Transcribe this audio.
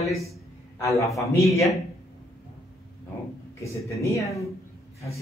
A la familia, ¿no?, que se tenían.